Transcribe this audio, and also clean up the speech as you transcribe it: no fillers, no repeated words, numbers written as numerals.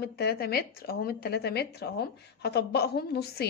ال3 متر اهم، ال3 متر اهم، هطبقهم نصين.